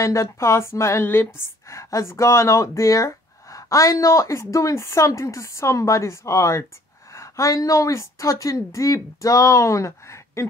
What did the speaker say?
That passed my lips has gone out there. I know it's doing something to somebody's heart. I know it's touching deep down.